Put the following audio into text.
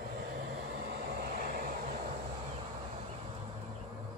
(no speech)